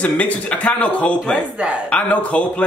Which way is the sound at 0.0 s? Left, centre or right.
Centre.